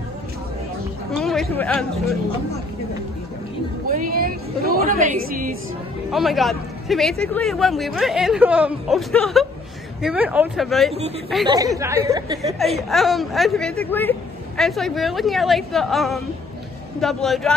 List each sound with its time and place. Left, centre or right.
1.2 s a woman's voice: centre
3.8 s a woman's voice: right
6.1 s a man's voice: centre
11.4 s speech: centre
12.9 s a man's voice: centre